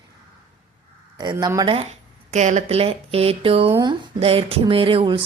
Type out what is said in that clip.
നമ്മുടെ കേരളത്തിലെ ഏറ്റവും ദൈർഘ്യമേറിയ.